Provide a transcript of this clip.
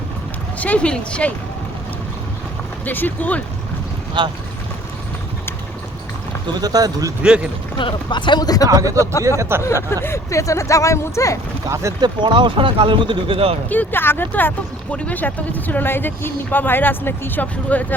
সেই ফিলিংস, সেই দেশি কুল। তুমি তো তাই ধুয়ে খেলে। মাথায় মুছে। আগে তো ধুয়ে খেতাম। পেছনে জামাই মুছে। গাছের তে পড়াও সারা গালের মধ্যে ঢুকে যাওয়া। কিন্তু আগে তো এত পরিবেশ এত কিছু ছিল না, এই যে কি নিপা ভাইরাস না কি সব শুরু হয়েছে।